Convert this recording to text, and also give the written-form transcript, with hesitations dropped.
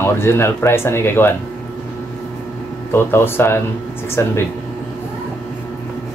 Ang original price ani kay kuan 2,600.